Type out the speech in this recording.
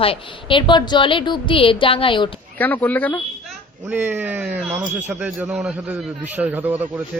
হয়। এরপর জলে ডুব দিয়ে ডাঙায় ওঠে। কেন করলে কেন? উনি মানুষের সাথে, জনগণের সাথে বিশ্বাসঘাতকতা করেছে।